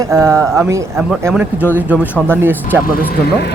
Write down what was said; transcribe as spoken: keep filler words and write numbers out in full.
আমি এমন এমন একটি জমির সন্ধান নিয়ে এসেছি আপনাদের জন্য।